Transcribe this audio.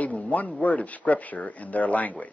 Even one word of Scripture in their language.